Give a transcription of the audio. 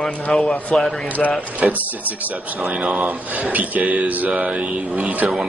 How flattering is that? It's exceptional, you know. PK is he could have won.